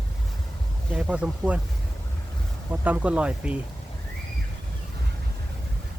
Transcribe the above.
ใหญ่พอสมควร บ่ต่ำกว่า 100 ปี